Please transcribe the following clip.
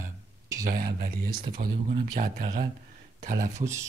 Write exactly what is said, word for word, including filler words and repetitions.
چیزهای اولیه استفاده بکنم که حداقل تلفظ.